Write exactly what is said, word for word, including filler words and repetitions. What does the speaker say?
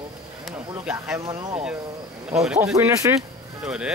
Puluh ya akeh men lo. Oh, kopi sih.